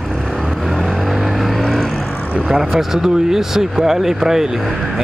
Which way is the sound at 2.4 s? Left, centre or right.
Centre.